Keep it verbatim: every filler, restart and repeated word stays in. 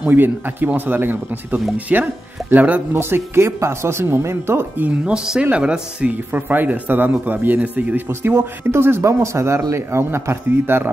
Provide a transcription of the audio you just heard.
Muy bien, aquí vamos a darle en el botoncito de iniciar. La verdad no sé qué pasó hace un momento y no sé la verdad si Free Fire está dando todavía en este dispositivo. Entonces vamos a darle a una partidita.